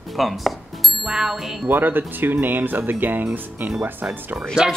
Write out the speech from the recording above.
Pums. Wowie. What are the two names of the gangs in West Side Story?